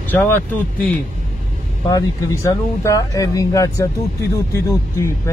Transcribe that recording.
Ciao a tutti, Patrick vi saluta e ringrazia tutti tutti tutti per